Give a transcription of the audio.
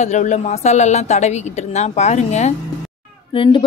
அதில் உள்ள மசாலாலாம் தடவிக்கிட்டு இருந்தான் பாருங்கள். ரெண்டு.